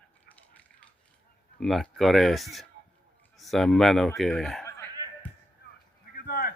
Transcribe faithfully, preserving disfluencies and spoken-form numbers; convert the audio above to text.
На користь Семеновки.